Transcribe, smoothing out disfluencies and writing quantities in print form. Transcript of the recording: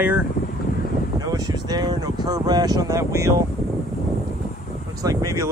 No issues there, no curb rash on that wheel. Looks like maybe a